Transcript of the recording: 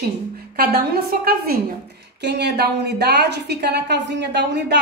Cada um na sua casinha. Quem é da unidade fica na casinha da unidade.